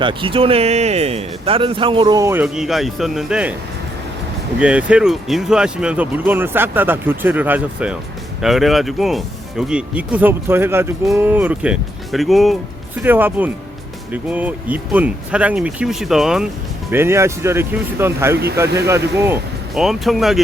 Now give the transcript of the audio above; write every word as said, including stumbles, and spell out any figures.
자, 기존에 다른 상호로 여기가 있었는데 이게 새로 인수하시면서 물건을 싹 다 다 교체를 하셨어요. 자, 그래가지고 여기 입구서부터 해가지고 이렇게, 그리고 수제 화분, 그리고 이쁜 사장님이 키우시던 매니아 시절에 키우시던 다육이까지 해가지고 엄청나게.